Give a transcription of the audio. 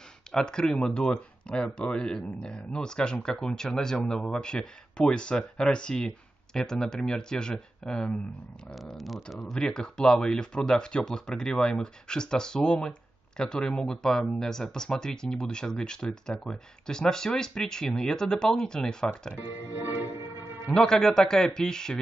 От Крыма до, ну, скажем, какого-нибудь черноземного вообще пояса России. Это, например, те же ну, вот, в реках плавая или в прудах в теплых прогреваемых шистосомы, которые могут, посмотрите, не буду сейчас говорить, что это такое. То есть на все есть причины, и это дополнительные факторы. Но когда такая пища